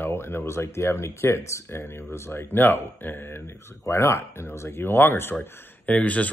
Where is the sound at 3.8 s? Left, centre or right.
Left.